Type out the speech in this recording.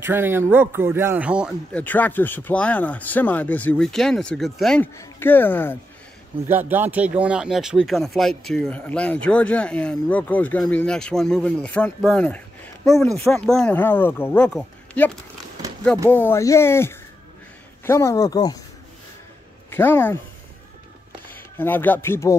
Training in Rocco down at home at Tractor Supply on a semi-busy weekend. It's a good thing. Good. We've got Dante going out next week on a flight to Atlanta, Georgia, and Rocco is going to be the next one moving to the front burner. Moving to the front burner, huh, Rocco? Rocco. Yep. Good boy. Yay. Come on, Rocco. Come on. And I've got people